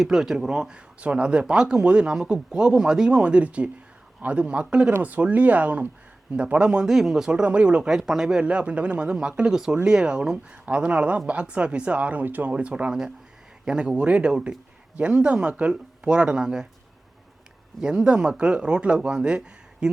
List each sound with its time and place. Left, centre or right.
0.0 s speech: centre
7.3 s speech: centre
7.9 s speech: centre
17.7 s speech: centre